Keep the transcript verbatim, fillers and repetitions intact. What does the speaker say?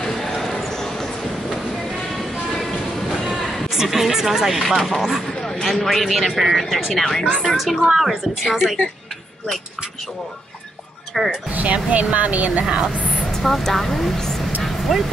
This plane smells like butthole. And we're gonna be in it for thirteen hours. thirteen whole hours, and it smells like, like actual turd. Champagne mommy in the house. twelve dollars? Worth